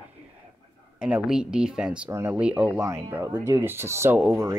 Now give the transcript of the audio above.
an elite defense or an elite O-line, bro. The dude is just so overrated.